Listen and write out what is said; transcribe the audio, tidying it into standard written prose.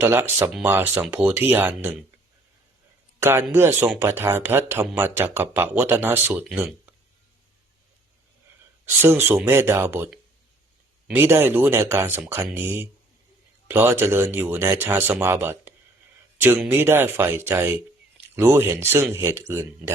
ตรสัมมาสัมโพธิญาณหนึ่ง การเมื่อทรงประทานพระธรรมจักกัปปวัตนสูตรหนึ่ง ซึ่งสุเมธดาบส มิได้รู้ในการสำคัญนี้ เพราะเจริญอยู่ในฌานสมาบัติ จึงมิได้ใฝ่ใจ รู้เห็นซึ่งเหตุอื่น